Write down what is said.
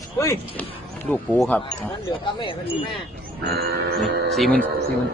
ลูกปูครับ นี่ 40,000 40,000